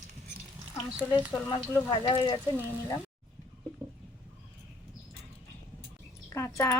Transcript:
আমশোলের শোল মাছগুলো ভাজা হয়ে গেছে, নিয়ে নিলাম। কাঁচা।